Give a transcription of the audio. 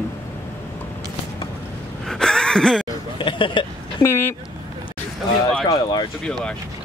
Meep. It's probably a large. It'll be a large.